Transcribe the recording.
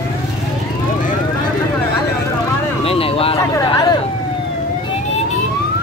Mấy ngày qua là mình chạy.